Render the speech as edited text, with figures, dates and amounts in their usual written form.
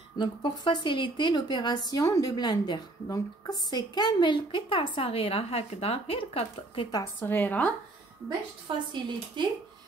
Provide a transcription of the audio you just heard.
Donc pour faciliter l'opération de blender. Donc قصي كامل قطع صغيرة هكذا، غير قطع صغيرة باش تفاسيليتي.